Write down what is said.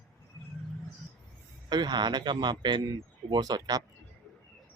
พระวิหารนะครับมาเป็นอุโบสถครับ